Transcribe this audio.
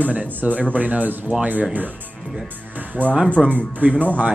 Minutes so everybody knows why we are here. Okay. Well, I'm from Cleveland, Ohio.